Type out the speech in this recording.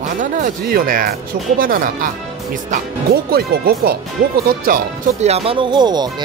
バナナ味いいよね。チョコバナナ。あ、ミスった。5個いこう、5個。5個取っちゃおう。ちょっと山の方をね。